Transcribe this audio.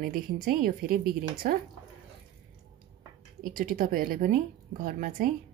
भनेदेखि चाहिँ यो फेरि बिग्रिन्छ। एकचोटि तपाईहरुले पनि घरमा चाहिँ।